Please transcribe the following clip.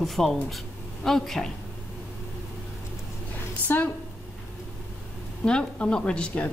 Fold. Okay. So, no, I'm not ready to go.